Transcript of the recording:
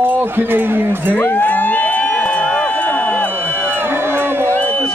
All Canadians, eh? Come on. We love all.